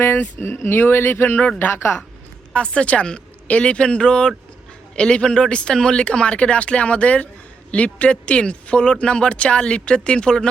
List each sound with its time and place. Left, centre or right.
0.6 s a woman's voice: left
2.5 s a woman's voice: left